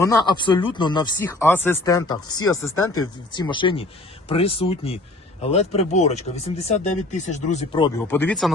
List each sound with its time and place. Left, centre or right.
0.0 s speech: centre
2.2 s speech: left
2.5 s speech: centre
2.7 s speech: left
3.3 s speech: centre